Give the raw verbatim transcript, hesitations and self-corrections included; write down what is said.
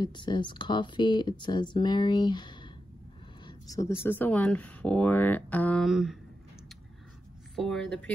It says coffee, it says Mary. So this is the one for um for the previous.